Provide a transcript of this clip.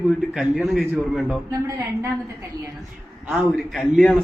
പോയിട്ട് കല്യാണം കഴിച്ച ഓർമ്മയുണ്ടോ? നമ്മുടെ രണ്ടാമത്തെ കല്യാണം. ആ ഒരു കല്യാണ.